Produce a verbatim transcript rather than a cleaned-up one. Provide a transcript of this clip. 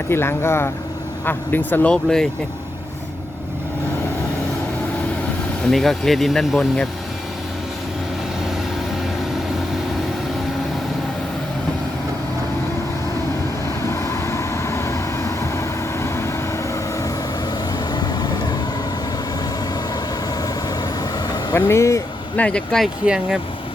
ที่หลังก็อ่ะดึง slope เลย อันนี้ก็เคลียร์ดินด้านบนครับ วันนี้น่าจะใกล้เคียงครับ